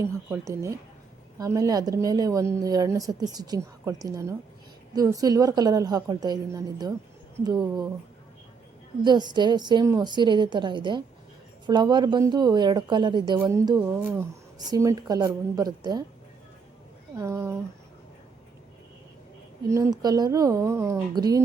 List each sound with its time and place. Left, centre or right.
0.0 s a woman's voice: centre
9.0 s speech: centre
17.2 s a woman's voice: centre
19.6 s a woman's voice: centre